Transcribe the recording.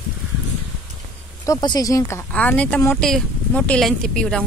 તો પછી ઝીણકા આને તો મોટી મોટી લાઈનથી પીવડાવું.